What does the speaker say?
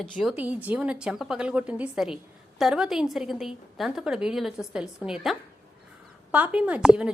జ్యోతి జీవన చెంప పగలగొట్టింది. సరే, తర్వాత ఏం జరిగింది దాంతో కూడా వీడియోలో చూసి తెలుసుకునేద్దాం. పాపి మా జీవన.